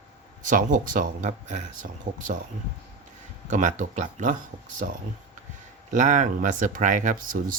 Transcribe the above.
262 ครับ262 ก็มาตัวกลับเนาะ62 ล่างมาเซอร์ไพรส์ครับ